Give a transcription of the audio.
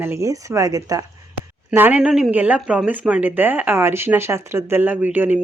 ಚಾನಲ್ಗೆ ಸ್ವಾಗತ. ನಾನೇನೋ ನಿಮಗೆಲ್ಲ ಪ್ರಾಮಿಸ್ ಮಾಡಿದ್ದೆ, ಅರಿಶಿನ ಶಾಸ್ತ್ರದ್ದೆಲ್ಲ ವಿಡಿಯೋ.